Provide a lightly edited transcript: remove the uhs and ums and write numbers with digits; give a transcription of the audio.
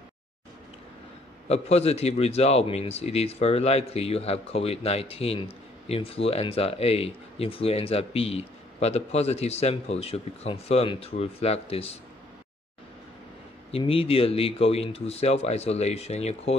A positive result means it is very likely you have COVID-19, influenza A, influenza B, but the positive sample should be confirmed to reflect this. Immediately go into self-isolation in accordance.